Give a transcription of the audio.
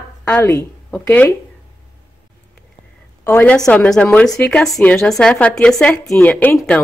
ali, ok? Olha só, meus amores, fica assim, ó, já sai a fatia certinha. Então,